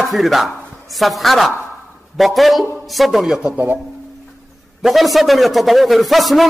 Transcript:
Fiiridaa safxada 137, 137, wuxuu yidhi: faslun.